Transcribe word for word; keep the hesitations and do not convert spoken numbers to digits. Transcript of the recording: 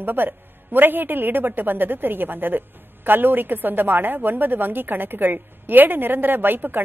என்பவர் முறைகேட்டில் ஈடுபட்டு வந்தது தெரியவந்தது. கல்லூரிக்கு சொந்தமான ஒன்பது வங்கிக் கணக்குகள், ஏழு நிரந்தர வைப்பு.